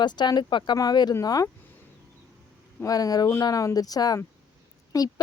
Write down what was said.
Bus ஸ்டாண்டுக்கு பக்கமாகவே இருந்தோம். பாருங்க, ரவுண்டானா வந்துருச்சா? இப்போ.